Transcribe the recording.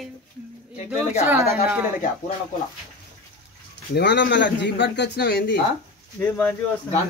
एक ले क्या, आधा काट के ले क्या, पूरा नको ला. నివానా మళ్ళా జీప్ పట్టుకొచ్చినావు ఏంది? మంచిగా వస్తుంది.